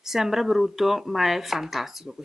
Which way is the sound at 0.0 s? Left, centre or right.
Centre.